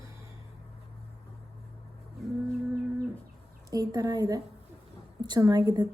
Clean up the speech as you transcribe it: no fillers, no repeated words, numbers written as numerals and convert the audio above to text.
ಈ ಥರ ಇದೆ, ಚೆನ್ನಾಗಿದೆ.